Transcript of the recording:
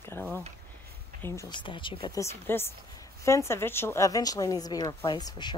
Got a little angel statue, but this fence eventually needs to be replaced for sure.